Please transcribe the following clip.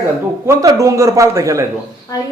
झालं? तू कोणता डोंगर पालथा केलाय तो?